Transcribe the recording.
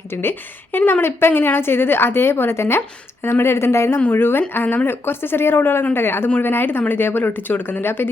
ഇനി നമ്മളിപ്പോൾ എങ്ങനെയാണോ ചെയ്തത് അതേപോലെ തന്നെ നമ്മുടെ അടുത്തുണ്ടായിരുന്ന മുഴുവൻ നമ്മൾ കുറച്ച് ചെറിയ റോളുകളൊക്കെ ഉണ്ടായിരുന്നു, അത് മുഴുവനായിട്ട് നമ്മൾ ഇതേപോലെ ഒട്ടിച്ചു കൊടുക്കുന്നുണ്ട്. അപ്പോൾ ഇത്.